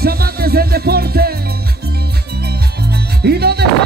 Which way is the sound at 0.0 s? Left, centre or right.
Right.